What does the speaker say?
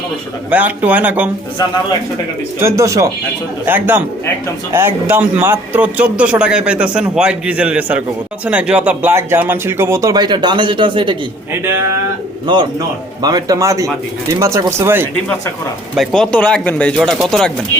1500 টাকা। ভাই, আটটু হয় না কম? যান, আরো 100 টাকা ডিসকাউন্ট। 1400? হ্যাঁ, 1400। একদম? একদম 1400। একদম মাত্র 1400 টাকায় পাইতেছেন white grizzle racer কবুতর। আছেন একজন আপনার ব্ল্যাক জার্মান শিল্প কবুতর। ভাই, এটা ডানে যেটা আছে এটা কি? এটা নর। নর। বামেরটা মাদি। মাদি, হ্যাঁ। ডিম বাচ্চা করছে ভাই? ডিম বাচ্চা করা। ভাই, কত রাখবেন ভাই জোড়া, কত রাখবেন?